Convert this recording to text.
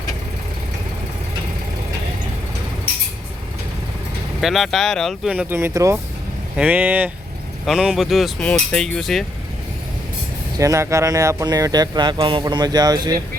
પહેલાં ટાયર હલતું નહોતું મિત્રો, હવે ઘણું બધું સ્મૂથ થઈ ગયું છે, જેના કારણે આપણને ટ્રેક્ટર હાંકવામાં પણ મજા આવશે.